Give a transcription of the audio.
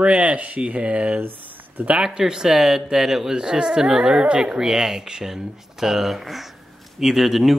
Rash she has. The doctor said that it was just an allergic reaction to either the new